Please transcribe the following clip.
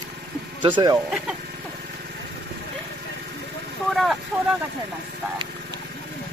드세요. 소라가 제일 맛있어요.